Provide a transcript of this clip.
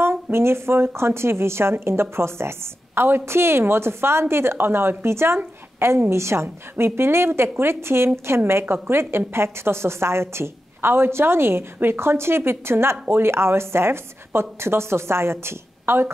Meaningful contribution in the process. Our team was founded on our vision and mission. We believe that great team can make a great impact to the society. Our journey will contribute to not only ourselves, but to the society. Our